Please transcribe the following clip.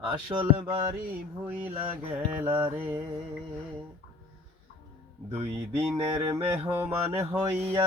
আসল বাড়ি ভুইলা গেলা রে। দুই দিনের মেহমান হইয়া।